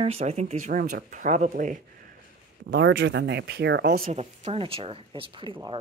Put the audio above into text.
So I think these rooms are probably larger than they appear. Also, the furniture is pretty large.